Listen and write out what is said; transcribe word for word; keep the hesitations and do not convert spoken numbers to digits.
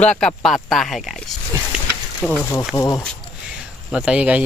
का पाता है गाइस। ओहो हो, बताइए गाइस।